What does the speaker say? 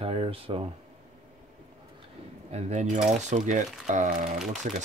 Tires. So, and then you also get looks like a